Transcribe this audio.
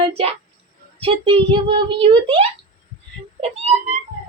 Cha.